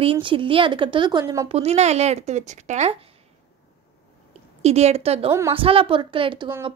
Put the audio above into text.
Green chilli, அதுக்கடுத்தது கொஞ்சமாக புதினா இலை எடுத்து வச்சுக்கிட்டேன். இது எடுத்ததும் மசாலா பொருட்களை எடுத்துக்கோங்க.